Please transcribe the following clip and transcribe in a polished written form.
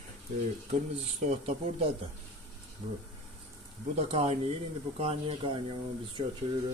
Qırmızı isot da buradadır. Bu da qaynayır. İndi bu qaynaya-qaynaya onu biz götürürük.